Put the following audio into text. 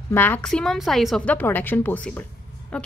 Maximum size of the production possible.